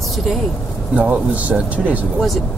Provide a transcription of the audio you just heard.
Today. No, it was 2 days ago. Was it?